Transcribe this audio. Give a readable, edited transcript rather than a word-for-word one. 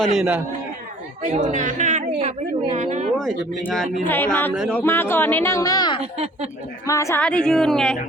นี่นะ ไปอยู่นาห้านค่ะไปอยู่นาห้าน โอ้ยจะมีงานมีใครมา หมอลำแล้วเนาะ มาก่อนในนั่งหน้า มาช้าได้ยืนไง